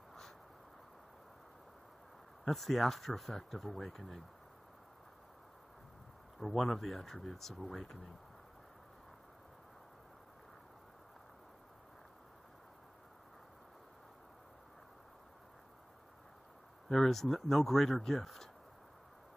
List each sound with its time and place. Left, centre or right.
2.4 s speech: centre
6.4 s speech: centre
16.9 s speech: centre